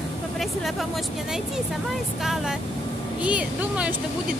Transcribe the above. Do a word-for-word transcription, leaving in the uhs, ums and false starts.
Попросила помочь мне найти, сама искала. И думаю, что будет.